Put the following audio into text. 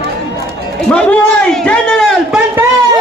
Mabuhay General Bantay!